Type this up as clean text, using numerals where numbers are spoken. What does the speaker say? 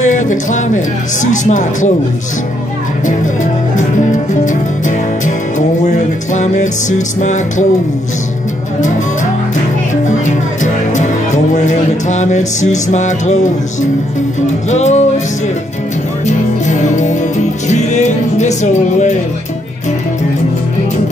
Where the climate suits my clothes. Going where the climate suits my clothes. Going where the climate suits my clothes. Clothes, yeah. I don't wanna be treated this old way.